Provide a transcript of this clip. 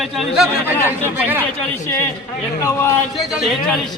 4500, 51, 46.